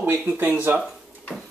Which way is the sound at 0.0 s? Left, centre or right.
Right.